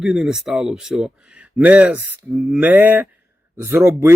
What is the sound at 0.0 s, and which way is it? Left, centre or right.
Speech, centre.